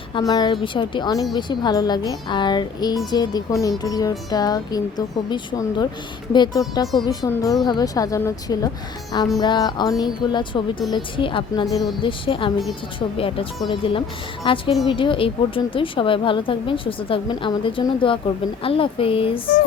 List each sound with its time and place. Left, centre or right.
0.1 s a woman's voice: centre